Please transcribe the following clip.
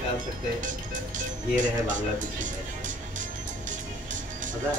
निकाल सकते हैं। ये रहे बांग्लादेशी पैसे। मजा।